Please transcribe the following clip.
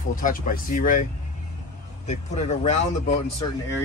Touch by Sea Ray. They put it around the boat in certain areas.